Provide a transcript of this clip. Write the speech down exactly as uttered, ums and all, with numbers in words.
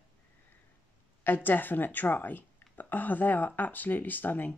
a definite try. But oh, they are absolutely stunning.